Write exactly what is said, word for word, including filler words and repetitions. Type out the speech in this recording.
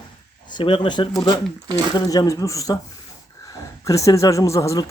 Sevgili arkadaşlar, burada e, dikkat edeceğimiz bir hususta kristalize harcımızı hazırlık.